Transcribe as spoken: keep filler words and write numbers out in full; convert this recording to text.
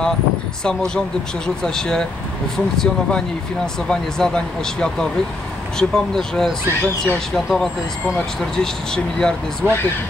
Samorządy przerzuca się funkcjonowanie i finansowanie zadań oświatowych. Przypomnę, że subwencja oświatowa to jest ponad czterdzieści trzy miliardy złotych.